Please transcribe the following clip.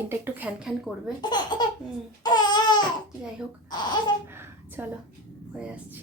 এটা একটু খ্যান খ্যান করবে। যাই হোক, চলো পরে আসছি।